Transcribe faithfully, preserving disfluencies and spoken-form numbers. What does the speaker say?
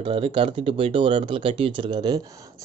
கடத்திட்டு போயிட்டு ஒரு இடத்துல கட்டி வச்சிருக்காரு.